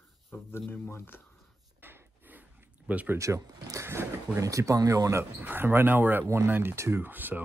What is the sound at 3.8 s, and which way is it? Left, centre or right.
Speech, right.